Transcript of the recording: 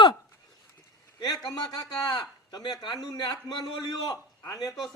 એ કમા કાકા, તમે કાનૂનને હાથમાં ન લ્યો. આને તો.